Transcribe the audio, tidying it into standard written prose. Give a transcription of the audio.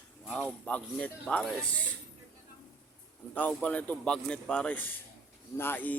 Wow, Bagnet Pares. Ang tawag pala ito, Bagnet Pares. Nai.